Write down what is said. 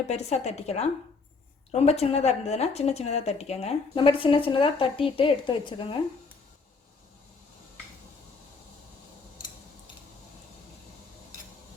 பெருசாக தட்டிக்கலாம். ரொம்ப சின்னதாக இருந்ததுன்னா சின்ன சின்னதாக தட்டிக்கோங்க. இந்த மாதிரி சின்ன சின்னதாக தட்டிட்டு எடுத்து வச்சுக்கோங்க.